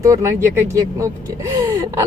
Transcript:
Где какие кнопки.